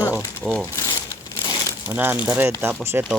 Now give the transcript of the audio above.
Oh. 100. Tapos ito,